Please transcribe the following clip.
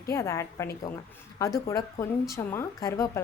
அதை ஆட் பண்ணிக்கோங்க. அது கூட கொஞ்சமாக கருவேப்பிலை.